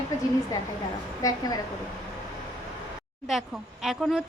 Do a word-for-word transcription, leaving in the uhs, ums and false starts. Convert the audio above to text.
একটা জিনিস দেখাই, দাঁড়াও, ব্যাক ক্যামেরা করে দেখো। এখন হচ্ছে।